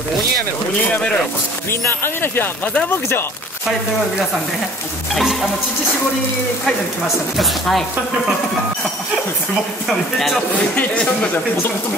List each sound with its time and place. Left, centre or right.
1.7 s speech: left
5.1 s speech: centre
7.3 s speech: centre
9.8 s speech: centre
10.7 s a woman's voice: left